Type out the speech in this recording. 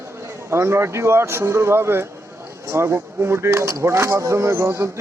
আমার 9টি ওয়ার্ড সুন্দরভাবে আমার কমিটি ভোটের মাধ্যমে গণতান্ত্রিক।